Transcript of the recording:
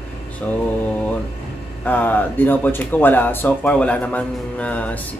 So, dinouble check ko, wala, so far wala namang